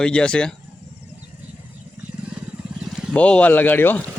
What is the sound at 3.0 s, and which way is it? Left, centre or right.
Speech, centre.